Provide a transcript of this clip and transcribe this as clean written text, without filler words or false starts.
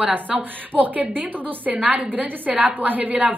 Coração, porque dentro do cenário grande será a tua reviravolta.